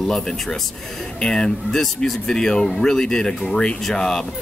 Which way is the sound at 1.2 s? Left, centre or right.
Centre.